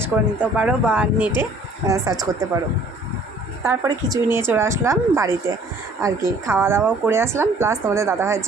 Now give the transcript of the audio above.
করে নিতে পারো বা নেটে সার্চ করতে পারো। তারপরে খিচুড়ি নিয়ে চলে আসলাম বাড়িতে আর কি, খাওয়া দাওয়াও করে আসলাম, প্লাস তোমাদের দাদাভাইয়ের।